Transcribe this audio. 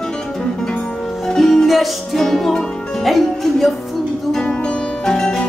Neste amor em que me afundo.